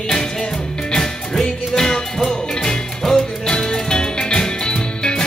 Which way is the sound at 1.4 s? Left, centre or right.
Centre.